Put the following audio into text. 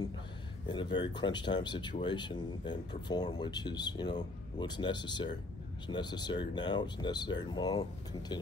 In a very crunch time situation and perform, which is, what's necessary. It's necessary now, it's necessary tomorrow, continue.